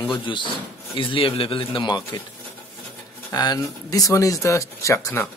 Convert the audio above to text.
Mango juice, easily available in the market. And this one is the chakhna.